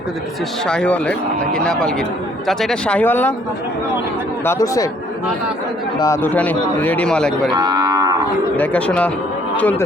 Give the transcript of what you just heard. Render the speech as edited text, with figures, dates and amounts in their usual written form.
দেখতেছি শাহিওয়ালের নাকি নেপাল গির। চাচা, এটা শাহিওয়াল না? দাঁত উঠছে? দাঁত উঠানি, রেডি মাল একবারে, দেখাশোনা চলতে।